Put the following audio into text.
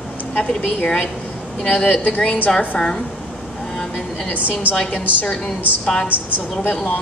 Happy to be here. The greens are firm, and it seems like in certain spots it's a little bit long.